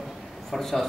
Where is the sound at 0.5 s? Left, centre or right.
Centre.